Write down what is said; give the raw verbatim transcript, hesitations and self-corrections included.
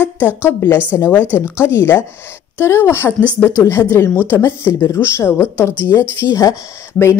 حتى قبل سنوات قليلة تراوحت نسبة الهدر المتمثل بالرشا والترضيات فيها بين.